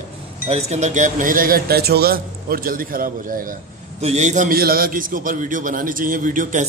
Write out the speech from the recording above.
और इसके अंदर गैप नहीं रहेगा, टच होगा और जल्दी ख़राब हो जाएगा। तो यही था, मुझे लगा कि इसके ऊपर वीडियो बनानी चाहिए। वीडियो कैसे।